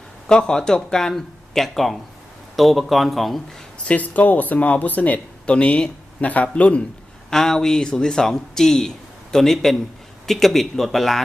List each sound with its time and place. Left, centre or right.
0.3 s speech: centre
3.8 s speech: left
7.3 s speech: centre